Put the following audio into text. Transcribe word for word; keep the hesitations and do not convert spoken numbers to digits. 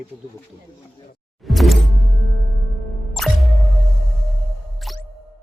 এই পর্যন্ত বক্তব্য।